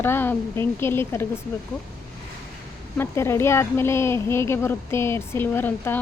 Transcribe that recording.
ಬೆಂಕಿಯಲ್ಲಿ ಕರಗಿಸ್ಬೇಕು. ಮತ್ತು ರೆಡಿ ಆದಮೇಲೆ ಹೇಗೆ ಬರುತ್ತೆ ಸಿಲ್ವರ್ ಅಂತ.